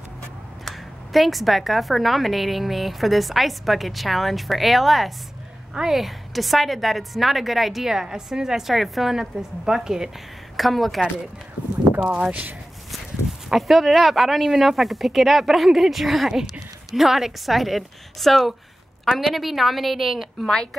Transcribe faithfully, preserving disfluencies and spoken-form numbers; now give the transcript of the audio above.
Thanks, Becca, for nominating me for this ice bucket challenge for A L S. I decided that it's not a good idea as soon as I started filling up this bucket. Come look at it. Oh my gosh. I filled it up. I don't even know if I could pick it up, but I'm gonna try. Not excited. So I'm gonna be nominating Micah.